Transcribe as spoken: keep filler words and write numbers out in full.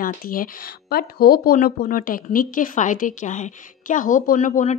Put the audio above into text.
आती है। But Ho'oponopono technique के फ़ायदे क्या हैं? क्या होपोनोपोनो?